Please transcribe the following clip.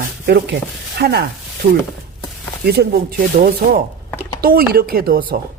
이렇게 하나, 둘 위생봉투에 넣어서 또 이렇게 넣어서.